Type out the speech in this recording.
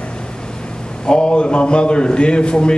All that my mother did for me.